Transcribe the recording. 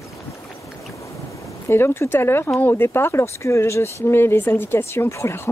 Et donc tout à l'heure, hein, au départ, lorsque je filmais les indications pour la